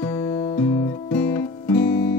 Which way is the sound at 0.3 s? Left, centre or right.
Centre.